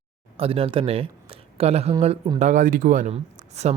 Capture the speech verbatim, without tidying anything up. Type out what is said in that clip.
അതിനാൽ തന്നെ കലഹങ്ങൾ ഉണ്ടാകാതിരിക്കുവാനും.